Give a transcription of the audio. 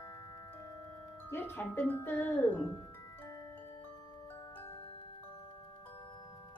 ยืดแขนตึงๆ